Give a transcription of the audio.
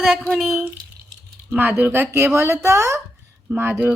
দেখনি মা দুর্গা কে বলো তো? মা দুর্গা।